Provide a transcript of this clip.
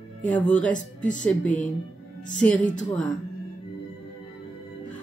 E a vorès püssé ben se ritroà.